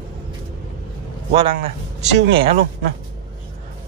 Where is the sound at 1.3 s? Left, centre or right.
Centre.